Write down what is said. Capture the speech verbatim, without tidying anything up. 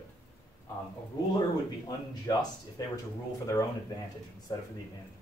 Um, a ruler would be unjust if they were to rule for their own advantage instead of for the advantage of